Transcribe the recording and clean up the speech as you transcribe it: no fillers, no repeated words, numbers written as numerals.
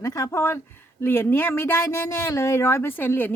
นะคะ เพราะว่าเหรียญเนี้ยไม่ได้แน่ ๆ เลย100%เหรียญ